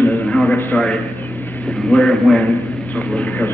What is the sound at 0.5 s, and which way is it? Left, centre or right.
Speech, left.